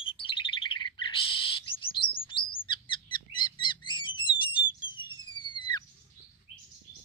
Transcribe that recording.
(no speech)